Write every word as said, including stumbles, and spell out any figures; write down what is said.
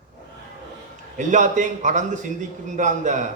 எல்லாத்தையும் கடந்து சிந்திக்கின்ற அந்த.